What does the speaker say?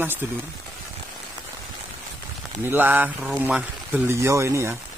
Mas dulur. Inilah rumah beliau ini ya.